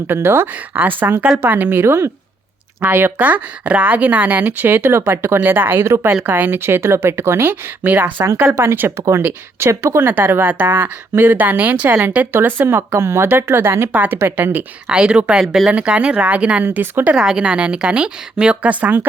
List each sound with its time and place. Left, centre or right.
0.1 s speech: right
7.4 s speech: right
13.9 s speech: right
14.8 s a woman's voice: centre
17.2 s a woman's voice: centre